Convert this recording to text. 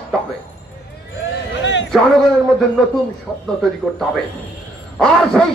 হবে, জনগণের মধ্যে নতুন স্বপ্ন তৈরি করতে হবে। আর সেই